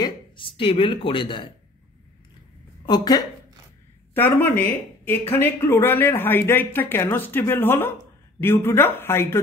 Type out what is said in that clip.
Stable করে দেয়। ওকে, তার মানে এখানে ক্লোরালের হাইড্রাইডটা কেন স্টেবল হলো? Due to the hydrogen.